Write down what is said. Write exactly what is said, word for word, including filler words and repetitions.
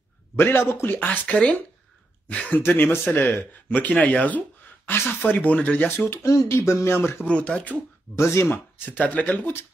በሌላ በኩል የአስከሬን እንትን የመሰለ መኪና እየያዙ አሳፋሪ በሆነ ደረጃ ሲወጡ እንዲህ በሚያምር ህብሮታችሁ በዜማ ስታጥለቀልቁት።